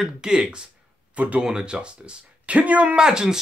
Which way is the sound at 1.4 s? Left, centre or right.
Centre.